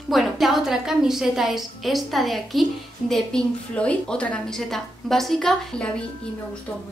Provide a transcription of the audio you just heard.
Bueno, la otra camiseta es esta de aquí, de Pink Floyd, otra camiseta básica, la vi y me gustó.